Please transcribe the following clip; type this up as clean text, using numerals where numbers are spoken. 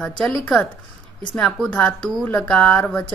च लिखत। इसमें आपको धातु, लकार, वचन।